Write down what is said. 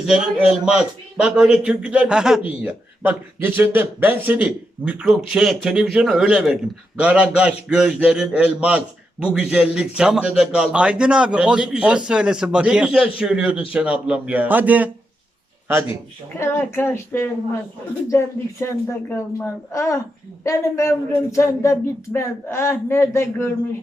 Gözlerin elmas. Bak öyle türküler biliyordun ya. Bak geçen de ben seni mikro şeye televizyona öyle verdim. Kara kaş gözlerin elmas. Bu güzellik sende de kalmaz. Aydın abi Sen ne güzel, o söylesin bakayım. Ne güzel söylüyordun sen ablam ya. Hadi. Hadi. Kara kaşlı elmas, güzellik sende kalmaz. Ah benim ömrüm sende bitmez. Ah nerede görmüş.